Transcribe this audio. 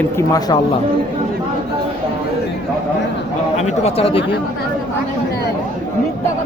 কি মাশাআল্লাহ। আমি একটু বাচ্চারা দেখি।